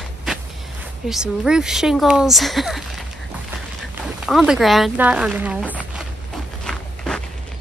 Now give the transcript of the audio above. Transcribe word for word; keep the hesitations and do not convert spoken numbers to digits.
Here's some roof shingles on the ground, not on the house.